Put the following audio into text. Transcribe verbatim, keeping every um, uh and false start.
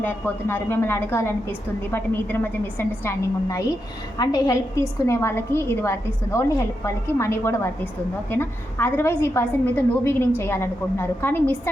లేకపోతున్నారు, మిమ్మల్ని అడగాలనిపిస్తుంది, బట్ మీ ఇద్దరి మధ్య మిస్అండర్స్టాండింగ్ ఉన్నాయి. అంటే హెల్ప్ తీసుకునే వాళ్ళకి ఇది వర్తిస్తుంది. ఓన్లీ హెల్ప్ వాళ్ళకి, మనీ కూడా వర్తిస్తుంది, ఓకేనా? అదర్వైజ్ ఈ పర్సన్ మీతో న్యూ బిగినింగ్ చేయాలనుకుంటున్నారు, కానీ మిస్.